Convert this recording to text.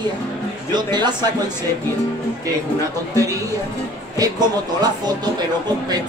Yo te la saco en sepia, que es una tontería. Es como toda la foto, pero con peste.